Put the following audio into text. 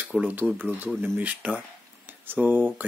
ಕೊಳ್ಳೋದು ಬಿಡೋದು ನಿಮ್ಮ ಇಷ್ಟ. ಸೊ.